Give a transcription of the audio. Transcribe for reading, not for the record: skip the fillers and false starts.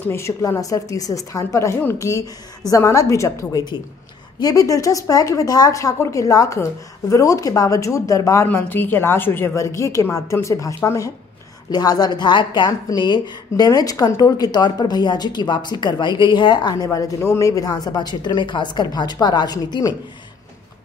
में शुक्ला न सिर्फ तीसरे स्थान पर रहे, उनकी जमानत भी जब्त हो गई थी। ये भी दिलचस्प है कि विधायक ठाकुर के लाख विरोध के बावजूद दरबार मंत्री कैलाश विजयवर्गीय के माध्यम से भाजपा में है। लिहाजा विधायक कैंप ने डैमेज कंट्रोल के तौर पर भैयाजी की वापसी करवाई गई है। आने वाले दिनों में विधानसभा क्षेत्र में खासकर भाजपा राजनीति में।